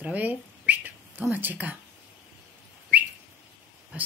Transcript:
Otra vez. Toma, chica.